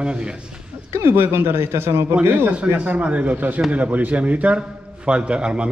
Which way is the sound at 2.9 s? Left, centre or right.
Right.